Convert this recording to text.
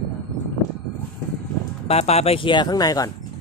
ไปเคลียร์ข้างในก่อน